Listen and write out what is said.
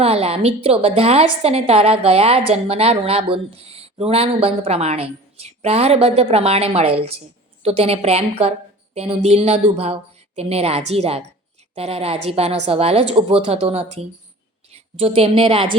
વાલા, મિત્રો બધા જ તને તારા ગયા જન્મના ઋણાનુબંધ પ્રમાણે, પ્રારબ્ધ પ્રમાણે મળેલ છે. તો તેને પ્રેમ કર, તેનું દિલ ન દુભાવ, તેમને રાજી રાખ. તારા રાજીપાનો સવાલ જ ઊભો થતો નથી. જો તેમને રાજી